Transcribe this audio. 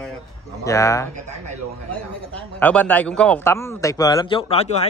Dạ. Ở bên đây cũng có một tấm tuyệt vời lắm chú. Đó chú thấy.